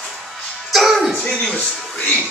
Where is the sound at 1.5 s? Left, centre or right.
Left.